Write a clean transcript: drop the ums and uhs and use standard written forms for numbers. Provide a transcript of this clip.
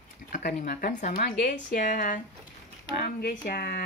Akan dimakan sama Gesha. Mam Gesha.